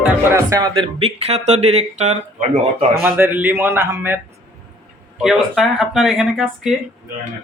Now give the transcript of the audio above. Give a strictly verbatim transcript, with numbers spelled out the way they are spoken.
তারপরে আছে আমাদের বিখ্যাত ডিরেক্টর আমি হতাশ। আমাদের লিমন আহমেদ। কি অবস্থা আপনার এখানে কাজ কি?